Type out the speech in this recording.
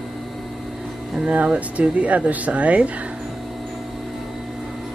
And now let's do the other side.